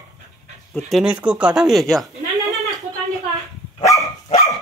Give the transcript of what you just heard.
कुत्ते ने इसको काटा भी है क्या? ना ना ना ना, कुत्ता ने काटा।